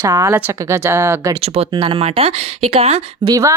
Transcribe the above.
చాలా చక్కగా గడిచిపోతుందన్నమాట. ఇక వివాహ.